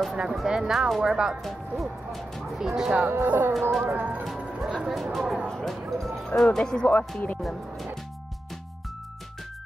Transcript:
And everything. And now we're about to feed sharks. Oh, this is what we're feeding them.